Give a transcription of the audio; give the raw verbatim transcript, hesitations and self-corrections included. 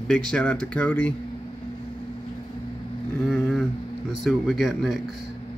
Big shout out to Cody. And let's see what we got next.